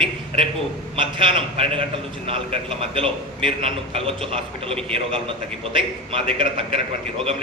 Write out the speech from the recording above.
రేపు మధ్యాహ్నం 12 గంటల నుంచి 4 గంటల మధ్యలో మీరు నన్ను కలవచ్చు. హాస్పిటల్లో మీకు ఏ రోగాలున్నా తగ్గిపోతాయి. మా దగ్గర తగ్గనటువంటి రోగం.